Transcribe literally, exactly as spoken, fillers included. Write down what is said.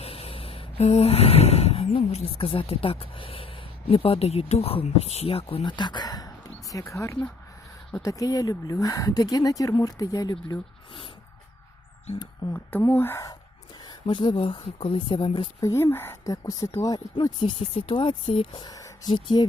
Е, ну, можна сказати так, не падаю духом, чи як воно так. Дивіться, як гарно. Отаке я люблю. Такі натюрморти я люблю. От, тому, можливо, колись я вам розповім таку ситуацію, ну, ці всі ситуації життєві.